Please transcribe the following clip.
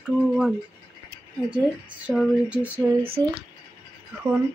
2 1। এই যে strawberry juice হয়ে গেছে। এখন।